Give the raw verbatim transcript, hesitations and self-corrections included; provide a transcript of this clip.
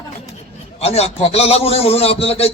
आणि खोकला लागू नये म्हणून आपल्याला काही.